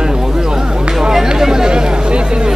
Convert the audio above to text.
Volvió.